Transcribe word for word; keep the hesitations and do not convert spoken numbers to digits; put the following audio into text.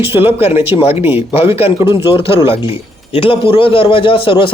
सुलभ करण्याची मागणी भाविकांकडून जोर धरू लागली. इथला पूर्व दरवाजा सर्व.